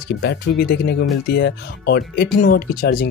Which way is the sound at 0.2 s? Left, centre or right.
Left.